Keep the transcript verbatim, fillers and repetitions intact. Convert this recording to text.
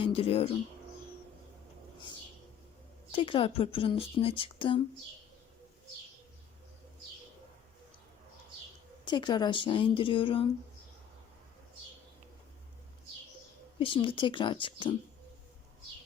İndiriyorum. Tekrar pırpırın üstüne çıktım. Tekrar aşağı indiriyorum. Ve şimdi tekrar çıktım.